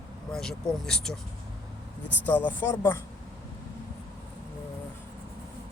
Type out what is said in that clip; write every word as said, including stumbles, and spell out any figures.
Майже повністю відстала фарба. Е,